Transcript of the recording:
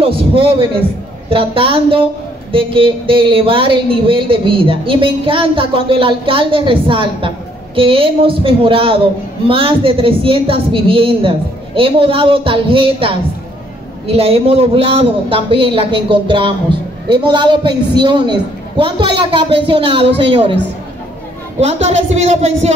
Los jóvenes tratando de elevar el nivel de vida. Y me encanta cuando el alcalde resalta que hemos mejorado más de 300 viviendas, hemos dado tarjetas y la hemos doblado también la que encontramos. Hemos dado pensiones. ¿Cuánto hay acá pensionados, señores? ¿Cuánto ha recibido pensión?